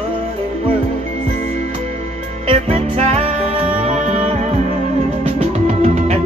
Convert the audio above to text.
And worse every time.